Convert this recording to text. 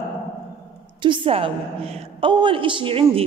تساوي أول إشي عندي.